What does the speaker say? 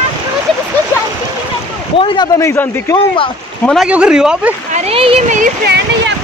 मुझे उसको जानती नहीं मैं तो। कौन कहता नहीं जानती? क्यों मना क्यों कर रही हो आप? अरे ये मेरी फ्रेंड है, ये।